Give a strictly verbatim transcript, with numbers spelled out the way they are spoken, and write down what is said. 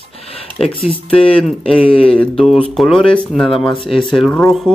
Existen eh, dos colores, nada más es el rojo.